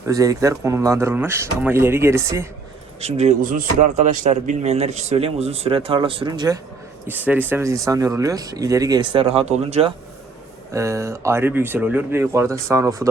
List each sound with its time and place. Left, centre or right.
0.1 s speech: centre
3.0 s speech: centre